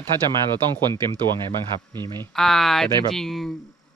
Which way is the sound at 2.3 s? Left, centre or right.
Centre.